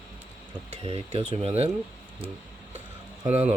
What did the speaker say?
이렇게 껴주면은 화난.